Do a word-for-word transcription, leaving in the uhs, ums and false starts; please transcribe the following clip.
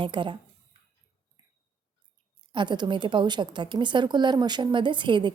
करा. आता तुम्ही इथे पाहू शकता की मी सर्क्युलर मोशनमध्येच हे देखील.